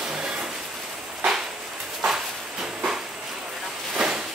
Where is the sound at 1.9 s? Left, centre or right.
Centre.